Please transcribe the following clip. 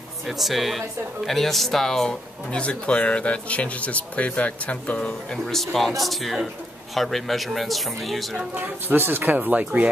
It's a NES-style music player that changes its playback tempo in response to heart rate measurements from the user. So this is kind of like